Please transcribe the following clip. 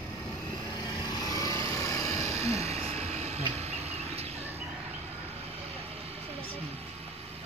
Ya.